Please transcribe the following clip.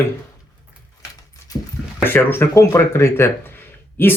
Ще рушником прикрите. І